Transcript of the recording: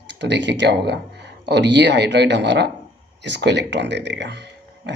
तो देखिए क्या होगा, और ये हाइड्राइड हमारा इसको इलेक्ट्रॉन दे देगा।